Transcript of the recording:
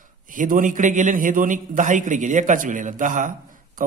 हे दोन इकडे गेले आणि हे दोन 10 इकडे गेले एकाच वेळेला. 10.